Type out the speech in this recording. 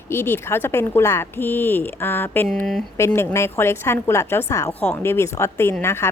อีดิทเขาจะเป็นกุหลาบที่เป็นหนึ่งในคอลเลกชันกุหลาบเจ้าสาวของเดวิดออสตินนะคะ